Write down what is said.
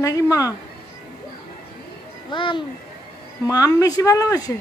নাকি মা? মাম। মাম বেশি ভালোবাসে?